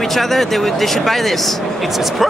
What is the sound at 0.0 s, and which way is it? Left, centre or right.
Speech, centre.